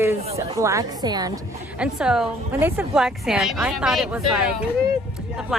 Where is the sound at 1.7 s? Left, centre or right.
Centre.